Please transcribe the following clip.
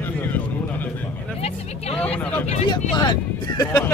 Yeah, man.